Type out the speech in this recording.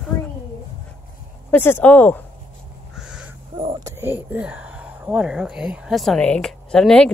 What's this? Oh. Oh, it's egg. Water, okay. That's not an egg. Is that an egg?